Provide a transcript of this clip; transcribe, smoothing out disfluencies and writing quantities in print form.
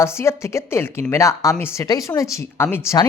রাশিয়ার থেকে তেল কিনবে না। আমি সেটাই শুনেছি, আমি জানি।